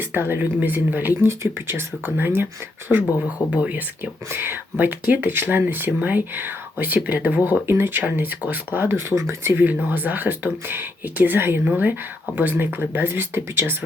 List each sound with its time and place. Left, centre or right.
0.0 s speech: right
1.3 s speech: right
9.8 s speech: right